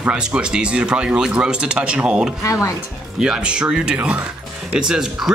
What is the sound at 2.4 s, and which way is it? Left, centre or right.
Speech, left.